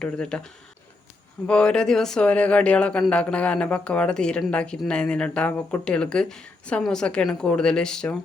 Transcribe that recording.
കൊടുത്തിട്ടോ. അപ്പോൾ ഓരോ ദിവസം ഓരോ കടികളൊക്കെ ഉണ്ടാക്കണ കാരണം പക്കവട തീരെ ഉണ്ടാക്കിയിട്ടുണ്ടായിരുന്നില്ല കേട്ടോ. അപ്പോൾ കുട്ടികൾക്ക് സമൂസയൊക്കെയാണ് കൂടുതൽ ഇഷ്ടം.